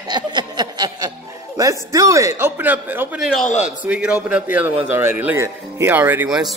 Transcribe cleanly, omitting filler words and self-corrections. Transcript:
Let's do it. Open it all up so we can open up the other ones already. Look at it. He already went.